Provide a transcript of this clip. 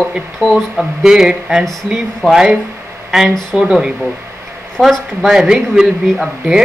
Ethos update and sleep 5 and pseudo reboot. First my rig will be updated.